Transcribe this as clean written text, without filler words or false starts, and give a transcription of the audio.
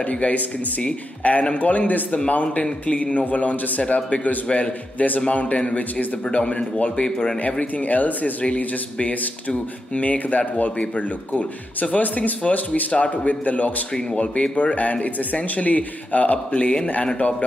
You guys can see, and I'm calling this the Mountain Clean Nova Launcher setup because, well, there's a mountain which is the predominant wallpaper and everything else is really just based to make that wallpaper look cool. So first things first, we start with the lock screen wallpaper, and it's essentially a plane and a top